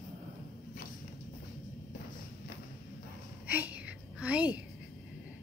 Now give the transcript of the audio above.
Hey, hi.